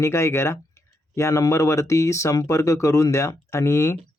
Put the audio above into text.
काय करा, या नंबरवरती संपर्क करून द्या आणि.